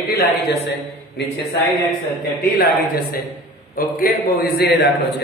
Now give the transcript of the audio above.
T લાગી જશે, નીચે sin x ત્યાં ટી લાગી જશે. ઓકે, બહુ ઈઝીલી દાખલો છે.